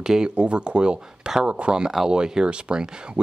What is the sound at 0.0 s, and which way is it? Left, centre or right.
Speech, centre.